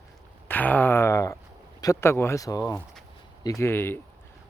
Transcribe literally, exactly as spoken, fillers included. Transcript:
다 폈다고 해서 이게.